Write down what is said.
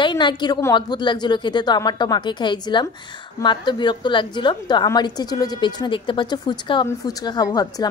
তাই না কীরকম অদ্ভুত লাগছিল খেতে। তো আমারটা মাকে খাইয়েছিলাম, মার তো বিরক্ত লাগছিল। তো আমার ইচ্ছে ছিল যে পেছনে দেখতে পাচ্ছ ফুচকা, আমি ফুচকা খাবো ভাবছিলাম।